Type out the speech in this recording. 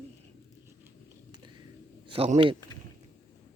2 เมตร